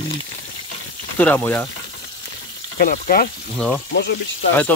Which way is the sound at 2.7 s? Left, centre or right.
Left.